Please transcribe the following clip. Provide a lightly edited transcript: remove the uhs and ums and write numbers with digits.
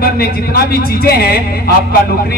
में जितना भी चीजें हैं, आपका नौकरी।